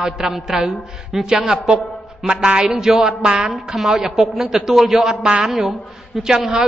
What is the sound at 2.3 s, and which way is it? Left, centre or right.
Speech, right.